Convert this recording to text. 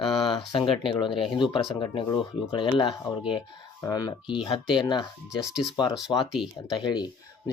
ಸಂಘಟನೆಗಳು, ಅಂದರೆ ಹಿಂದೂ ಪರ ಸಂಘಟನೆಗಳು, ಇವುಗಳೆಲ್ಲ ಅವ್ರಿಗೆ ಈ ಹತ್ಯೆಯನ್ನು ಜಸ್ಟಿಸ್ ಫಾರ್ ಸ್ವಾತಿ ಅಂತ ಹೇಳಿ.